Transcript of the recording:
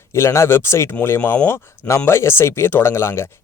இல்லைனா வெப்சைட் மூலியமாகவும் நம்ம எஸ்ஐபியை தொடங்கலாங்க.